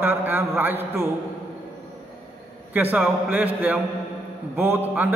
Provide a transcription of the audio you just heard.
And rice to Keshav placed them both under.